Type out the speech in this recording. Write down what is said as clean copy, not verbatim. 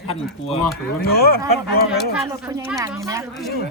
พันกว่า เนาะพันกว่า ค่ารถคนใหญ่หนักนี่แม่